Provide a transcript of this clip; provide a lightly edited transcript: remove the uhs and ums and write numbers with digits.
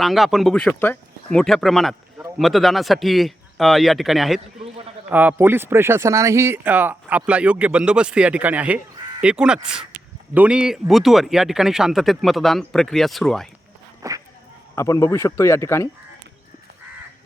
रांगा आपण बघू शकतोय, मोठ्या प्रमाणात मतदानासाठी या ठिकाणी आहेत. पोलीस प्रशासनानेही आपला योग्य बंदोबस्त या ठिकाणी आहे. एकूणच दोन्ही बूथवर या ठिकाणी शांततेत मतदान प्रक्रिया सुरू आहे. आपण बघू शकतो या ठिकाणी.